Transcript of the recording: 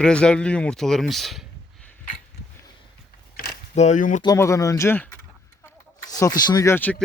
Rezervli yumurtalarımız. Daha yumurtlamadan önce satışını gerçekleştirdik.